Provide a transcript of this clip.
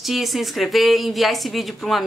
Se inscrever, enviar esse vídeo para um amigo.